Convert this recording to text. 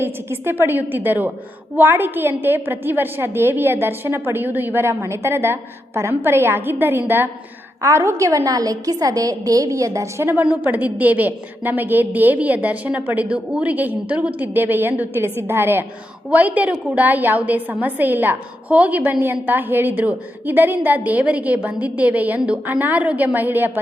ಚಿಕಿತ್ಸೆ ಪಡೆಯುತ್ತಿದ್ದರು. ವಾಡಿಕೆಯಂತೆ ಪ್ರತಿ ವರ್ಷ ದೇವಿಯ ದರ್ಶನ ಪಡೆಯುವುದು ಇವರ ಮನೆತನದ ಪರಂಪರೆಯಾಗಿದ್ದರಿಂದ ಆರೋಗ್ಯವನ್ನು ಲೆಕ್ಕಿಸದೆ ದೇವಿಯ ದರ್ಶನವನ್ನು ಪಡೆದಿದ್ದೇವೆ. ನಮಗೆ ದೇವಿಯ ದರ್ಶನ ಪಡೆದು ಊರಿಗೆ ಹಿಂತಿರುಗುತ್ತಿದ್ದೇವೆ ಎಂದು ತಿಳಿಸಿದ್ದಾರೆ. ವೈದ್ಯರು ಕೂಡ ಯಾವುದೇ ಸಮಸ್ಯೆ ಇಲ್ಲ, ಹೋಗಿ ಬನ್ನಿ ಅಂತ ಹೇಳಿದರು. ಇದರಿಂದ ದೇವರಿಗೆ ಬಂದಿದ್ದೇವೆ ಎಂದು ಅನಾರೋಗ್ಯ ಮಹಿಳೆಯ.